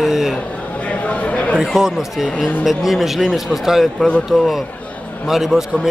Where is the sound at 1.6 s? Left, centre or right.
Centre.